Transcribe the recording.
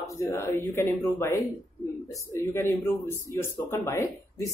You can improve your spoken by this.